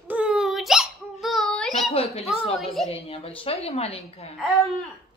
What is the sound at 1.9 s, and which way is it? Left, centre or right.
A woman's voice, left.